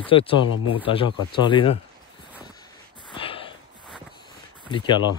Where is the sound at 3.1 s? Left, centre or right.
Centre.